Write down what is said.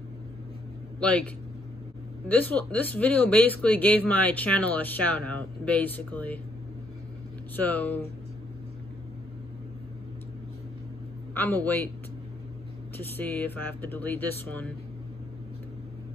Like, this video basically gave my channel a shout out, basically. So, I'ma wait to see if I have to delete this one.